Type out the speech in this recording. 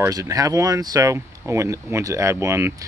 Ours didn't have one, so I went to add one.